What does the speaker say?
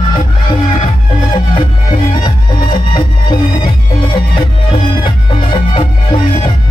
(no speech)